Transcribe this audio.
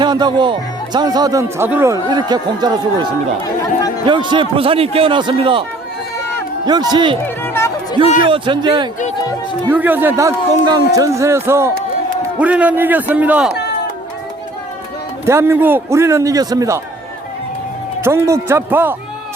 한다고 장사하던 자두를 이렇게 공짜로 주고 있습니다. 역시 부산이 깨어났습니다. 역시 6.25 전쟁, 6.25 전쟁 낙동강 전선에서 우리는 이겼습니다. 대한민국 우리는 이겼습니다. 종북 좌파.